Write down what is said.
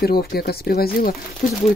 Перловку я, кажется, привозила. Пусть будет.